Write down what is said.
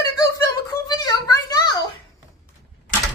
Gonna go film a cool video right now.